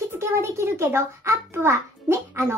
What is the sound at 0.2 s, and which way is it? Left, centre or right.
A child's voice, right.